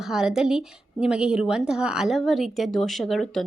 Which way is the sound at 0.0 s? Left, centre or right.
Centre.